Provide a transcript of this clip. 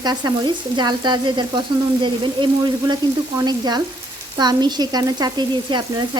কাঁচামরিচ, জালটা যে যার পছন্দ অনুযায়ী দিবেন। এই মরিচগুলো কিন্তু অনেক জাল, তো আমি সে কারণে চাটিয়ে দিয়েছি, আপনারা।